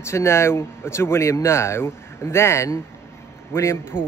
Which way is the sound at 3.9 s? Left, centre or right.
Left.